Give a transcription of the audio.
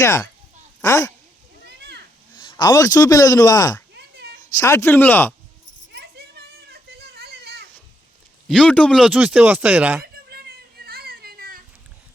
ఆ? అవ్వకు చూపించలేదు నువ్వా షార్ట్ ఫిల్మ్లో? యూట్యూబ్లో చూస్తే వస్తాయిరా.